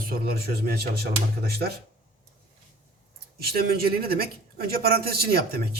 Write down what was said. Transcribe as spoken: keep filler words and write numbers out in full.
Soruları çözmeye çalışalım arkadaşlar. İşlem önceliği ne demek? Önce parantez içini yap demek.